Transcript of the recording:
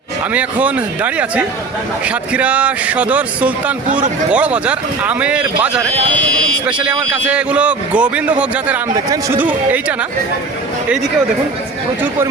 আমি এখন দাঁড়িয়ে আছি সাতক্ষীরা সদর সুলতানপুর বড় বাজার আমের বাজারে। স্পেশালি আমার কাছে এগুলো গোবিন্দভোগ জাতের আম দেখছেন। শুধু এইটা না, এইদিকেও দেখুন প্রচুর পরিমাণ।